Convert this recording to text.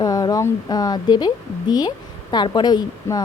রং দেবে, দিয়ে তারপরে ওই।